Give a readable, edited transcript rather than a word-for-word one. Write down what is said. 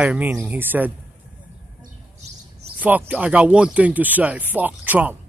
Meaning. He said, fuck, I got one thing to say. Fuck Trump.